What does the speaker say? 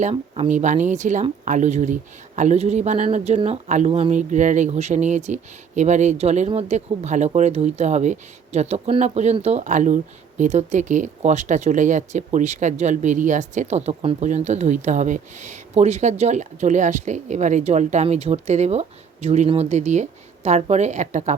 আমি বানিয়েছিলাম আলু ঝুরি। আলু ঝুরি বানানোর জন্য আলু আমি গ্রেটারে ঘষে নিয়েছি। এবারে জলের মধ্যে খুব ভালো করে ধুইতে হবে, যতক্ষণ না পর্যন্ত আলুর ভেতর থেকে কষটা চলে যাচ্ছে, পরিষ্কার জল বেরিয়ে আসছে, ততক্ষণ পর্যন্ত ধুইতে হবে। পরিষ্কার জল চলে আসলে এবারে জলটা আমি ঝরতে দেবো ঝুড়ির মধ্যে দিয়ে। তারপরে একটা।